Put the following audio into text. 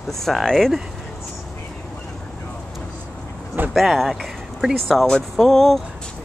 The side. The back, pretty solid, full.